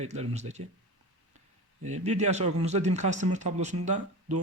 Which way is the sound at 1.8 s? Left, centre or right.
Centre.